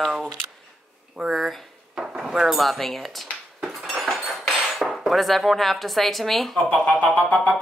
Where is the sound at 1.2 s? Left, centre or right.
Centre.